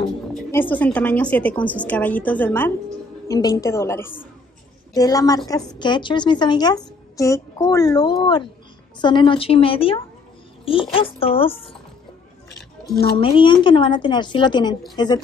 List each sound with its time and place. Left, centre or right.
0.3 s a woman's voice: centre
13.2 s speech: centre